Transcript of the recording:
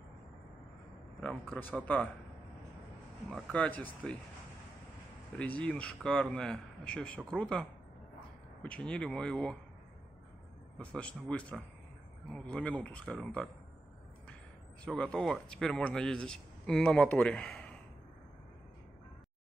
Прям красота. Накатистый. Резина шикарная. Вообще все круто. Починили мы его достаточно быстро. Ну, за минуту, скажем так. Все готово. Теперь можно ездить на моторе.